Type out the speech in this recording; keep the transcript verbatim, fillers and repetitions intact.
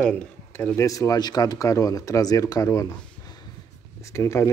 Que era desse lado de cá do carona, traseiro carona. Esse aqui não tá nem.